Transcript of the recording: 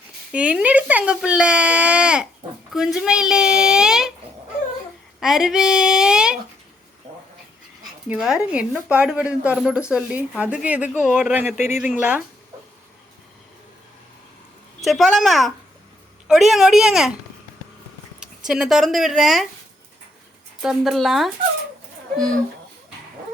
என்னடி தங்க பிள்ளை, குஞ்சுமயிலே, அருவே, இங்கே பாருங்க என்ன பாடுபடுதுன்னு திறந்து விட சொல்லி அதுக்கு எதுக்கு ஓடுறாங்க தெரியுதுங்களா? சரி போலாமா? ஒடியாங்க ஒடியாங்க. சின்ன திறந்து விடுறேன், திறந்துடலாம். ம்.